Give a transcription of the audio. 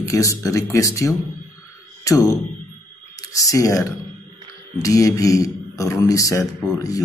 Request you to share DAV Runnisaidpur